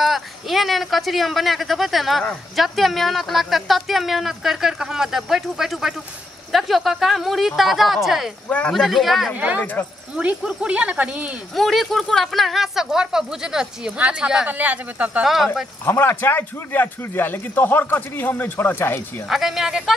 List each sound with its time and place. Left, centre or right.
0.0 s speech: centre
8.5 s speech: centre
8.7 s speech: centre
9.3 s speech: centre
11.5 s speech: centre
15.2 s speech: centre
15.8 s speech: left
19.2 s speech: centre